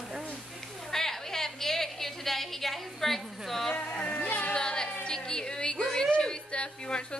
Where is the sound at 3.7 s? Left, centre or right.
Left.